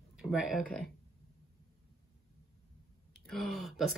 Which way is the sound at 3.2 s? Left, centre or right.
Centre.